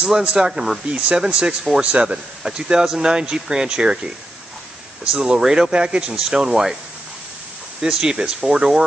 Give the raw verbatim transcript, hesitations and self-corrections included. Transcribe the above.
This is stock number B seven six four seven, a two thousand nine Jeep Grand Cherokee. This is the Laredo package in stone white. This Jeep is four-door.